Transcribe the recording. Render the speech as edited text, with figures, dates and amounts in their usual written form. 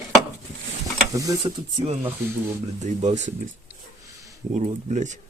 Да, блядь, це тут ціле нахуй було, блядь, доїбався, блядь. Урод, блядь.